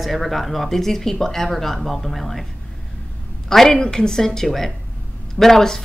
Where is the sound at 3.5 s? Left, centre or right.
Centre.